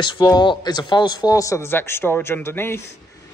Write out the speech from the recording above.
This floor is a false floor, so there's extra storage underneath.